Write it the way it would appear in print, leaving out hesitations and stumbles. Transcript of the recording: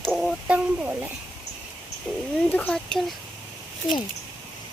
തോട്ടം പോലെ. എന്ത് കാറ്റാണ് അല്ലേ?